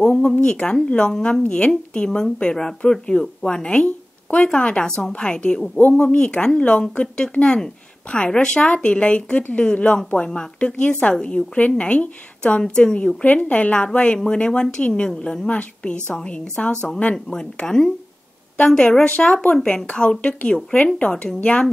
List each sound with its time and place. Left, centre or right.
0.0 s a woman's voice: centre
2.0 s a woman's voice: centre
19.0 s a woman's voice: left
19.9 s a woman's voice: left
21.1 s a woman's voice: centre